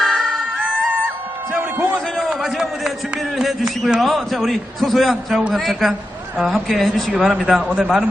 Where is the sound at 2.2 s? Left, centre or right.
Centre.